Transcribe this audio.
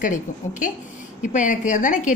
கிடைக்கும். ஓகே, இப்போ எனக்கு அதானே.